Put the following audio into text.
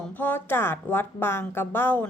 วงพ่อจาดวัดบางกระเบ้า